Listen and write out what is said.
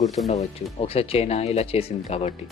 గుర్తుండవచ్చు, ఒకసారి చైనా ఇలా చేసింది కాబట్టి.